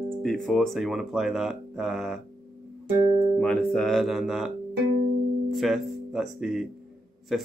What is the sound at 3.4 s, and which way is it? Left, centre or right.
Speech, centre.